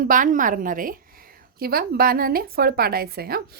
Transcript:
बाण मारणार आहे किंवा बाणाने फळ पाडायचं आहे. हां.